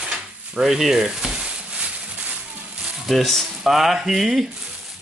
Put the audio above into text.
Right here. This ahi.